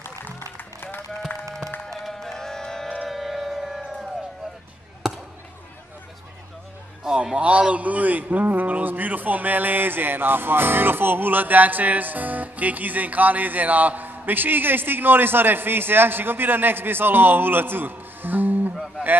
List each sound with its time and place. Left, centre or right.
1.9 s music: centre
3.1 s music: centre
5.0 s basketball bounce: centre
7.0 s a man's voice: centre; by 18.7 s right